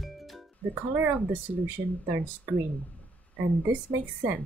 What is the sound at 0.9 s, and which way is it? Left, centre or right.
Speech, right.